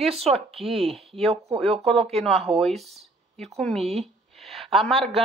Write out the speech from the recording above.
Isso aqui, e eu coloquei no arroz e comi. Amargando.